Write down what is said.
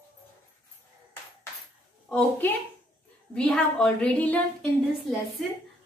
Okay, we have already learned in this lesson.